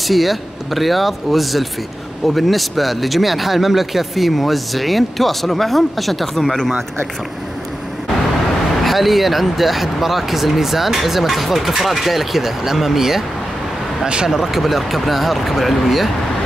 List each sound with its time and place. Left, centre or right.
0.0 s speech: centre
8.8 s speech: centre
14.0 s speech: centre
14.4 s speech: centre